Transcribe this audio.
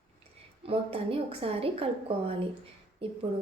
మొత్తాన్ని ఒకసారి కలుపుకోవాలి. ఇప్పుడు.